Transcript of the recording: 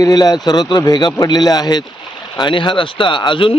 गेलेला आहे, सर्वत्र भेगा पडलेल्या आहेत आणि हा रस्ता अजून.